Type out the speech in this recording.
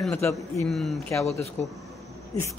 मतलब क्या बोलते हैं उसको, इस।